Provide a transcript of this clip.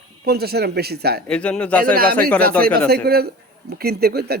50 এরম বেশি চায়। এই জন্য যাচাই বাছাই করা দরকার আছে। করে কিনতে কই।